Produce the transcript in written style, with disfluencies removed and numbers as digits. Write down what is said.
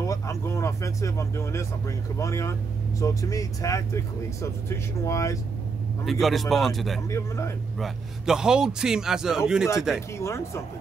What? I'm going offensive. I'm doing this. I'm bringing Cavani on. So to me, tactically, substitution-wise, he got his spot on today. I'm gonna give him a 9. Right. The whole team as a unit today. I think he learned something.